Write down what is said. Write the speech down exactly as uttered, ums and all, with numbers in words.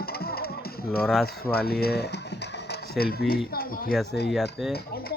ল'ৰা ছোৱালীয়ে চেলফি উঠি আছে ইয়াতে।